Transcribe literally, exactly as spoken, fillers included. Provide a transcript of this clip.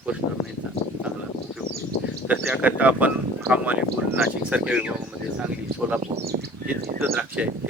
स्टरनाईनचा चांगला उपयोग होईल. तर त्याकरता आपण हा मॉलिक्यूल नाशिकसारख्या विभागामध्ये, सांगली, सोलापूर, जे जिथं द्राक्ष आहे.